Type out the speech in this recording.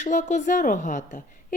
Йшла коза рогата.